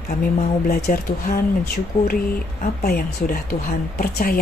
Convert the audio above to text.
Kami mau belajar Tuhan mensyukuri apa yang sudah Tuhan percaya.